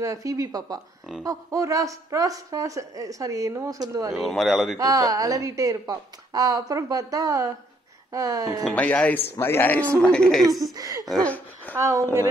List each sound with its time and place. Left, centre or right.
0.0 s a woman's voice: right
4.1 s speech: centre
4.7 s a woman's voice: right
8.7 s speech: centre
10.8 s a woman's voice: right
11.2 s speech: left
11.7 s a woman's voice: right